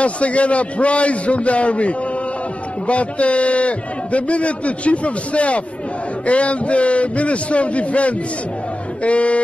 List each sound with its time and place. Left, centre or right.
0.0 s a man's voice: left